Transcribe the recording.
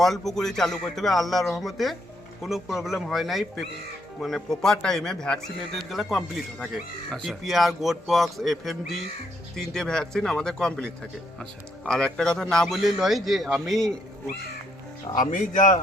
অল্প করে চালু করতে হবে। আল্লাহর রহমতে কোনো প্রবলেম হয় নাই, মানে প্রপার টাইমে ভ্যাকসিনেটেডগুলো কমপ্লিট হয়ে থাকে। PPR, goatpox, FMD তিনটে ভ্যাকসিন আমাদের কমপ্লিট থাকে। আচ্ছা। আর একটা কথা না বললেই নয় যে আমি যা